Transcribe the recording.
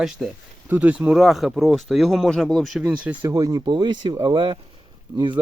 Бачите, тут ось мураха просто. Його можна було б, щоб він ще сьогодні повисів, але із-за